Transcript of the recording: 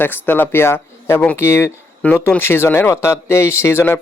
Tilapia এবং কি নতুন সিজনের, অর্থাৎ এই সিজনের।